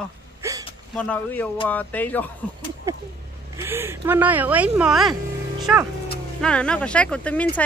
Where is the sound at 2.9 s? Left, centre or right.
Centre.